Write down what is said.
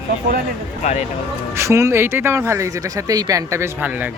এইটাই তো আমার ভালো লেগেছে, এটার সাথে এই প্যান্টটা বেশ ভালো লাগে।